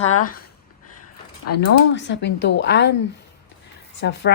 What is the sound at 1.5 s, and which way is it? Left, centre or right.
Speech, left.